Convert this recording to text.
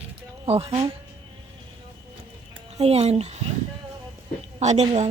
Oh, ha? Ayan. O, diba?